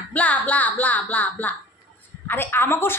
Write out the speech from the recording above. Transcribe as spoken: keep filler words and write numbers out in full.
Blah blah blah blah blah. আরে আমাকেও।